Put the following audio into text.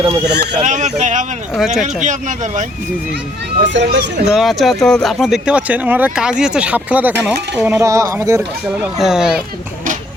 আচ্ছা আচ্ছা, জি জি জি। তো আচ্ছা, তো আপনারা দেখতে পাচ্ছেন ওনারা কাজই হচ্ছে সাপ খেলা দেখানো। তো ওনারা আমাদের।